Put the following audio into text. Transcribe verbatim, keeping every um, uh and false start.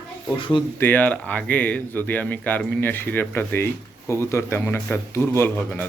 ওষুধ দেওয়ার আগে যদি আমি কার্মিনিয়া সিরাপটা দেই, কবুতর তেমন একটা দুর্বল হবে না।